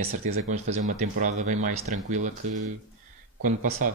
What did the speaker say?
A certeza que vamos fazer uma temporada bem mais tranquila que o ano passado.